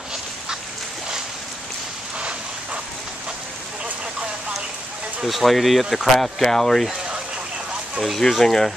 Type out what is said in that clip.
This lady at the craft gallery is using a